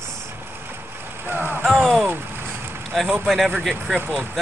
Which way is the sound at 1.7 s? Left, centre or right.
Centre.